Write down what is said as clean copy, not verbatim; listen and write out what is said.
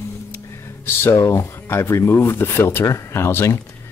So I've removed the filter housing.